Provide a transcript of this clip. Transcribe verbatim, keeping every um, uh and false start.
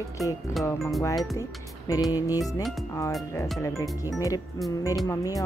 Cake मंगवाए थे मेरी नीस ने और सेलिब्रेट की। मेरे मेरी मम्मी।